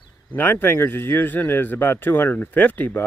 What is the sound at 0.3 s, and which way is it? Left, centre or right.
A man's voice, left.